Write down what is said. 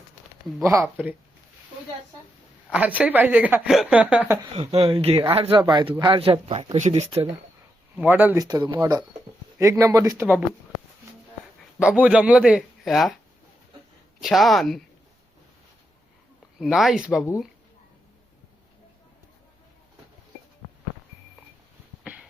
बापरे, आरसाही पाहिजे का? घे आरसा पाय तू, आरशात पाय कशी दिसत ना. मॉडेल दिसत तू, मॉडेल एक नंबर दिसत बाबू. बाबू जमलं ते या, छान, नाईस बाबू.